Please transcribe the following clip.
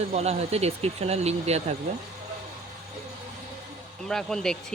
বলা হয়েছে, ডেসক্রিপশনের লিঙ্ক দেওয়া থাকবে। আমরা এখন দেখছি।